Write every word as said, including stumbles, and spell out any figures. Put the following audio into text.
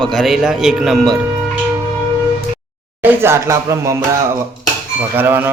વઘારેલા એક નંબર. આટલા આપણે મમરા વઘારવાનો.